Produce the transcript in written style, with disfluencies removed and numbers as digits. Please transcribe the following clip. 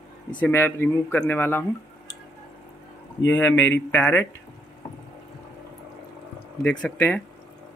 इसे मैं अब रिमूव करने वाला हूँ। ये है मेरी पैरेट, देख सकते हैं।